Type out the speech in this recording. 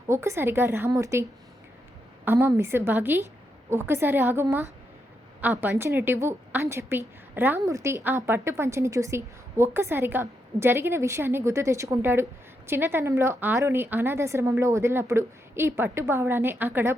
ఒక్కసారిగా రామ్మూర్తి, అమ్మ మిస్ బాగి ఒక్కసారి ఆగుమ్మా, ఆ పంచనిటివ్వు అని చెప్పి రామ్మూర్తి ఆ పట్టు పంచని చూసి ఒక్కసారిగా జరిగిన విషయాన్ని గుర్తు తెచ్చుకుంటాడు. చిన్నతనంలో ఆరుని అనాథాశ్రమంలో వదిలినప్పుడు ఈ పట్టు బావడానే అక్కడ.